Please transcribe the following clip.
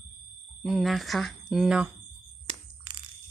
นะคะเนาะ